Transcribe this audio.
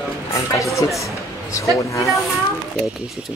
Eigenlijk als je het ziet, schoon haar. Kijk, je ziet.